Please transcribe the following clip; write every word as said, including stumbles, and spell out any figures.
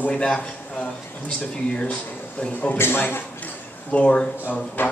Way back, uh, at least a few years, in open mic lore of rock.